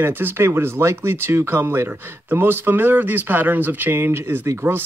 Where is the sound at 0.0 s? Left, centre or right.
Right.